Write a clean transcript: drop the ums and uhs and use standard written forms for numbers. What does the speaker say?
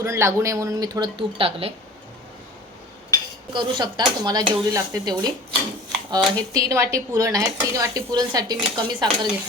पुरण लागू नये म्हणून मी थोडं तूप टाकले. करू शकता, तुम्हाला जेवढी लागते तेवढी. हे 3 वाटी पुरण आहे. 3 वाटी पुरणसाठी मी कमी साखर घेतली.